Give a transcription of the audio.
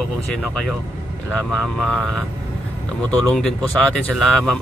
Kung sino kayo. Sila Mama, tumutulong din po sa atin sila Ma'am.